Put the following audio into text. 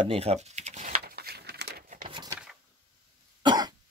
นี่ครับ